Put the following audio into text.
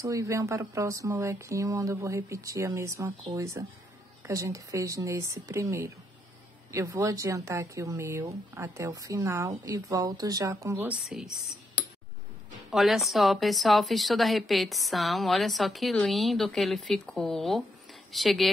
E venho para o próximo lequinho, onde eu vou repetir a mesma coisa que a gente fez nesse primeiro. Eu vou adiantar aqui o meu até o final e volto já com vocês. Olha só, pessoal, fiz toda a repetição, olha só que lindo que ele ficou. Cheguei